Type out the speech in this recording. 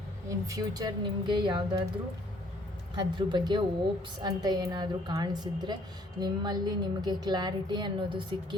In future ನಿಮಗೆ ಯಾವುದಾದ್ರೂ ಅದ್ರ ಬಗ್ಗೆ ಹೋಪ್ಸ್ ಅಂತ ಏನಾದರೂ ಕಾಣಿಸಿದ್ರೆ, ನಿಮ್ಮಲ್ಲಿ ನಿಮಗೆ ಕ್ಲಾರಿಟಿ ಅನ್ನೋದು ಸಿಕ್ಕಿ.